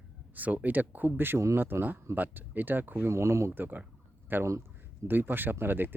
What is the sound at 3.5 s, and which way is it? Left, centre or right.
Speech, right.